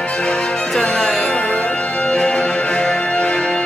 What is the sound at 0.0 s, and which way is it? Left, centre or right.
Music, left.